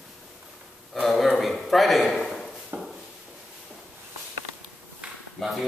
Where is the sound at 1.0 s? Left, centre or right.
Centre.